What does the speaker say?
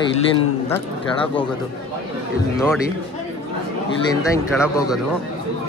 ಇಲ್ಲಿಂದ ಕೆಳಗೆ ಹೋಗೋದು, ಇಲ್ಲಿ ನೋಡಿ, ಇಲ್ಲಿಂದ ಹಿಂಗೆ ಕೆಳಗೆ ಹೋಗೋದು.